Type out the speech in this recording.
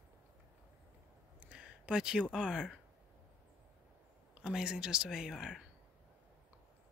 But you are amazing just the way you are.